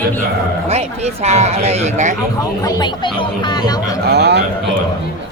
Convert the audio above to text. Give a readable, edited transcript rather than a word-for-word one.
ไม่พี่ชาอะไรอีกนะ เขาไป ทำบุญร่วมกัน อ๋อ ก่อน